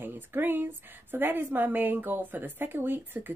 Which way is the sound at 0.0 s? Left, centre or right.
Right.